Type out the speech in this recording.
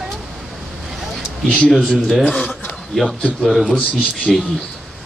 İşin özünde yaptıklarımız hiçbir şey değil.